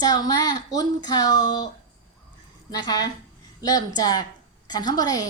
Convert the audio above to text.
เจ้ามาอุ่นข้าวนะคะ เริ่มจากคันเฮาบ่ได้